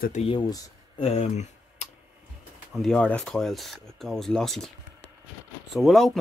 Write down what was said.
That they use on the RF coils, it goes lossy. So we'll open